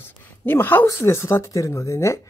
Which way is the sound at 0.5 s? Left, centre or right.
Left.